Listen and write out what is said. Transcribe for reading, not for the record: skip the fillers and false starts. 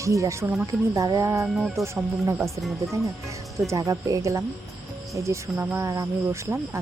ভিড়, আর সোনামাকে নিয়ে দাঁড়ানো তো সম্ভব না বাসের মধ্যে, তাই না? তো জায়গা পেয়ে গেলাম। এই যে সোনামা আর আমি বসলাম। আর